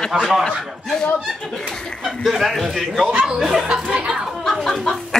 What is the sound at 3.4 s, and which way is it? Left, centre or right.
Speech, centre.